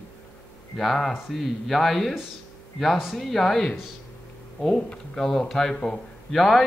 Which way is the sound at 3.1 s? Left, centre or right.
Centre.